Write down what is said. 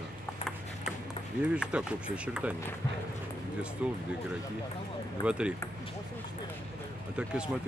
Я вижу так общее очертание. Где стол, где игроки. 2-3. А так я смотрю.